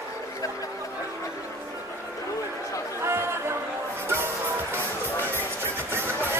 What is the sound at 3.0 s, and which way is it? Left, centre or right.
Chatter, right.